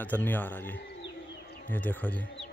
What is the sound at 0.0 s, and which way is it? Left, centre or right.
A man's voice, centre.